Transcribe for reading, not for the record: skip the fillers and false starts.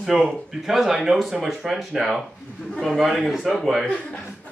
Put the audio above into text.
So because I know so much French now from riding in the subway,